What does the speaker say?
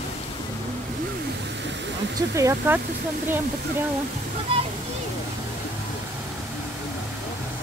Что-то я Катю с Андреем потеряла.